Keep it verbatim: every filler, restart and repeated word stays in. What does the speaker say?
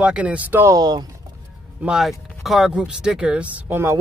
I can install my car group stickers on my